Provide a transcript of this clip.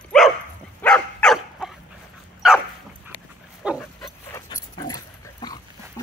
(no speech)